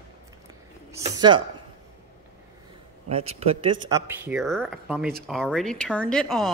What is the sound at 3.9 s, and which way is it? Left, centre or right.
Speech, centre.